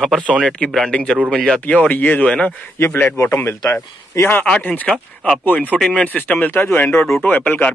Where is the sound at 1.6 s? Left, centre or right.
Left.